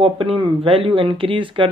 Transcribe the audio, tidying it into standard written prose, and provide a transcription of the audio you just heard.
अपनी value increase कर।